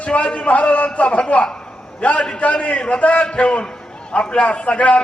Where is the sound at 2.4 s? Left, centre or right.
Left.